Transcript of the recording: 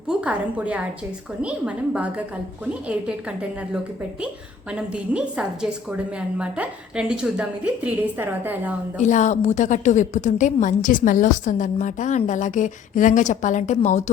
ఉప్పు, కారం పొడి యాడ్ చేసుకొని మనం బాగా కలుపుకొని ఎయిర్ టైట్ కంటైనర్లోకి పెట్టి మనం దీన్ని సర్వ్ చేసుకోవడమే అనమాట. రండి చూద్దాం ఇది 3 డేస్ తర్వాత ఎలా ఉందో. ఇలా మూతకట్టు విప్పుతుంటే మంచి స్మెల్ వస్తుందన్నమాట. అండ్ అలాగే నిజంగా చెప్పాలంటే మౌత్